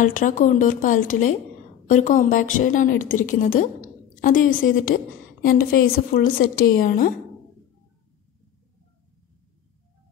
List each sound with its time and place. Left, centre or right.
0.0 s a woman's voice: left